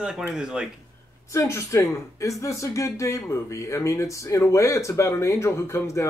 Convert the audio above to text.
Like one of those, like... It's interesting. Is this a good date movie? I mean, it's in a way, it's about an angel who comes down.